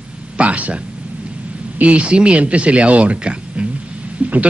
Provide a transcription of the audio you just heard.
pasa. Y si miente, se le ahorca. Entonces,